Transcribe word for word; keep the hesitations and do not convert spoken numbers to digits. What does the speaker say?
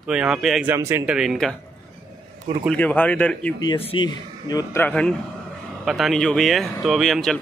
तो यहाँ पे एग्ज़ाम सेंटर है इनका गुरुकुल के बाहर। इधर U P S C जो उत्तराखंड पता नहीं जो भी है। तो अभी हम चलते।